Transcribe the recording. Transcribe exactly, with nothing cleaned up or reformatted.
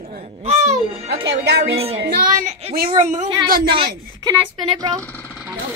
Oh! Okay, we got respin. None. We removed the none. Can I spin it, bro?